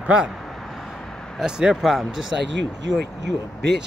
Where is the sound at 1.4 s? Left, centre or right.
Centre.